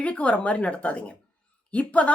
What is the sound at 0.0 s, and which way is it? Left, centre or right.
Speech, left.